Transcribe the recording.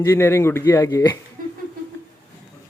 Engineering ಹುಡುಗಿಯಾಗಿ.